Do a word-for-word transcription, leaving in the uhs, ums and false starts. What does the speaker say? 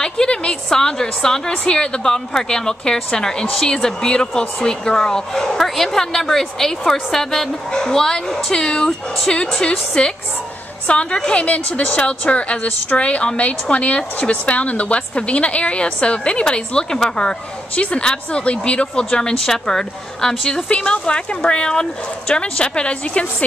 I'd like you to meet Sandra. Sandra's here at the Baldwin Park Animal Care Center, and she is a beautiful, sweet girl. Her impound number is eight four seven, one two two two six. Sandra came into the shelter as a stray on May twentieth. She was found in the West Covina area, so if anybody's looking for her, she's an absolutely beautiful German Shepherd. Um, she's a female black and brown German Shepherd, as you can see.